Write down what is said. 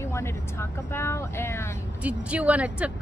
You wanted to talk about, and Did you want to talk?